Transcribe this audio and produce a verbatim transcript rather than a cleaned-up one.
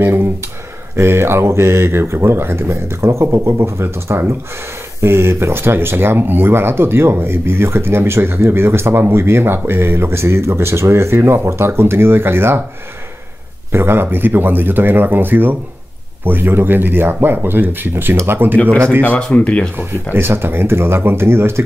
Un, eh, algo que, que, que, bueno, que la gente me desconozco por Cuerpos Perfectos tal, ¿no? Eh, pero ostras, yo salía muy barato, tío. Eh, vídeos que tenían visualizaciones, vídeos que estaban muy bien, eh, lo que se, lo que se suele decir, ¿no? Aportar contenido de calidad. Pero claro, al principio, cuando yo todavía no era conocido, pues yo creo que él diría, bueno, pues oye, si, si nos da contenido No gratis. Presentabas un riesgo, quizás. Exactamente, nos da contenido este.